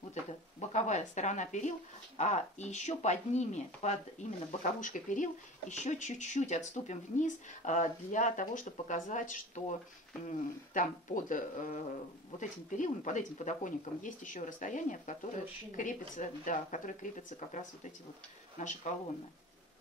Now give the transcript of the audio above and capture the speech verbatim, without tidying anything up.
Вот эта боковая сторона перил, а еще под ними, под именно боковушкой перил, еще чуть-чуть отступим вниз для того, чтобы показать, что там под вот этим перилом, под этим подоконником есть еще расстояние, в которое крепится, да, в которое крепятся как раз вот эти вот наши колонны.